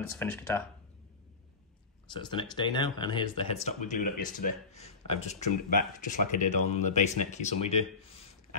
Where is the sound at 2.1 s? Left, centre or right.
Centre.